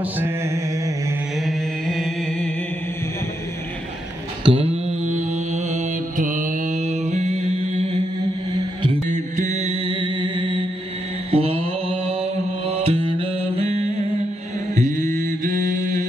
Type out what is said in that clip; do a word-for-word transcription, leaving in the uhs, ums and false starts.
കർത്താവേ, വാഴ്ത്തണമേ.